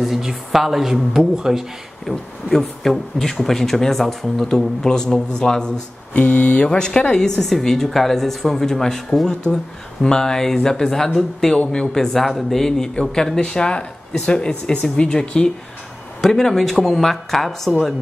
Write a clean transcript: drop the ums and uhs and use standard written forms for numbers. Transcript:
E de falas burras. Desculpa, gente, eu me exalto falando do Los Novos Lazos. E eu acho que era isso esse vídeo, cara. Às vezes foi um vídeo mais curto, mas apesar do teor meio pesado dele, eu quero deixar esse vídeo aqui, primeiramente, como uma cápsula.